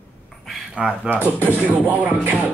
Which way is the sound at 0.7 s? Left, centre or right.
Centre.